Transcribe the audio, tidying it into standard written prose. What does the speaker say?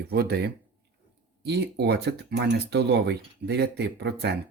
Води. І оцет у мене столовий 9%.